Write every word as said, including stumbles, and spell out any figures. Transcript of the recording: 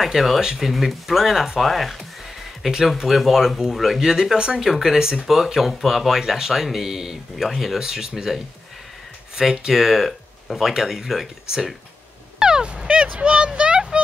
La caméra, j'ai filmé plein d'affaires. Fait que là, vous pourrez voir le beau vlog. Il y a des personnes que vous connaissez pas qui ont pas rapport avec la chaîne, mais il y a rien là, c'est juste mes amis. Fait que on va regarder le vlog. Salut! It's wonderful!